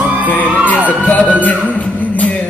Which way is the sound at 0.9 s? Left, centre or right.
Left.